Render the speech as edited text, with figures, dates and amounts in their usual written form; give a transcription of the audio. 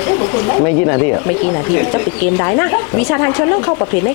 ไม่กี่นาทีอ่ะ ไม่กี่นาทีจะปิดเกมได้นะ วิชาทางชนต้องเข้าประเภทไหน